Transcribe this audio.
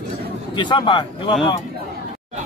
给300，你话不？